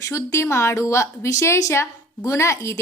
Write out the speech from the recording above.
ಶುದ್ಧಿ ಮಾಡುವ ವಿಶೇಷ ಗುಣ ಇದೆ.